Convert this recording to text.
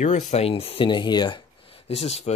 Urethane thinner here. This is for